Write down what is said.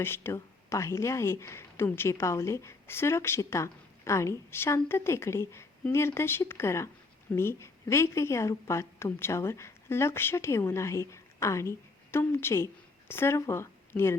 कष्ट पाहिले आहे. तुमची पावले सुरक्षितता आणि शांततेकडे निर्देशित करा. मी वेगवेगळ्या रूपात तुमच्यावर लक्ष ठेवून आहे आणि तुमचे सर्व निर्णय.